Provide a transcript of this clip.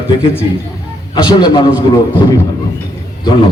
দেখেছি, আসলে মানুষগুলো খুবই ভালো। ধন্যবাদ।